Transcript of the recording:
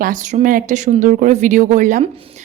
ক্লাসরুমের একটা সুন্দর করে ভিডিও করলাম।